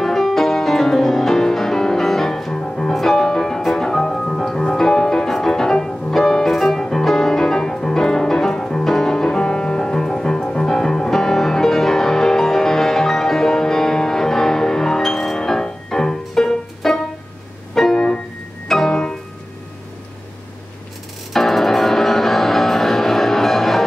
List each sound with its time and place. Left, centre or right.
0.0 s music: centre
2.9 s music: centre
17.9 s keyboard: centre
18.7 s music: centre
21.3 s music: centre